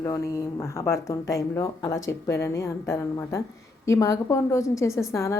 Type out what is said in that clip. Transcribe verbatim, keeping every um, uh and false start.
లోని మహాభారతం టైంలో అలా చెప్పాడని అంటారనమాట. ఈ మాఘ పౌర్ణమి రోజున చేసే స్నానాలు.